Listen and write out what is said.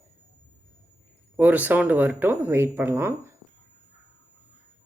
ஒரு சவுண்டு வரட்டும், வெயிட் பண்ணலாம்.